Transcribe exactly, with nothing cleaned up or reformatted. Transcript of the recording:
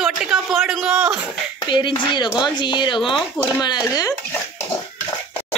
ஒட்டுக்கா போடுங்கோ. பெருஞ்சீரகம், ஜீரகம், குருமிளகு.